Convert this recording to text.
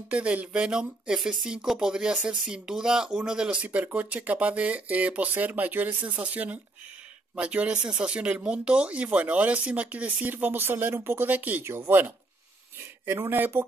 Del Venom F5 podría ser sin duda uno de los hipercoches capaz de poseer mayores sensaciones en el mundo. Y bueno, ahora sin más que decir, vamos a hablar un poco de aquello. Bueno, en una época